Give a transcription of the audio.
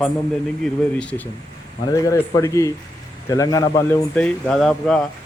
19 ending, 20 registration. మన దగ్గర ఎప్పటికీ తెలంగాణ బండ్లే ఉంటాయి దాదాపుగా.